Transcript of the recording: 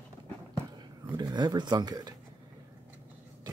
Who'd have ever thunk it?